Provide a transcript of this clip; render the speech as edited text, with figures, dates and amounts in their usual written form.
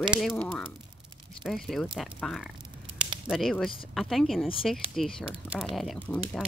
Really warm, especially with that fire. But it was, I think, in the 60s or right at it when we got.